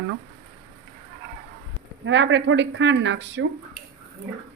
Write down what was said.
હવે આપણે થોડીક ખાંડ નાખશું.